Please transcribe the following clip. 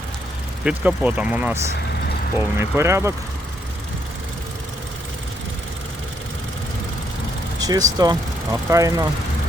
Під капотом у нас повний порядок. Чисто, охайно.